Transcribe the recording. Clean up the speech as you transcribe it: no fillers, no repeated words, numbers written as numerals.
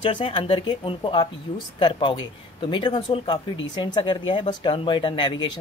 Features हैं अंदर के उनको आप यूज़ कर पाओगे। तो मीटर कंसोल काफ़ी डिसेंट सा कर दिया है, बस turn by turn navigation.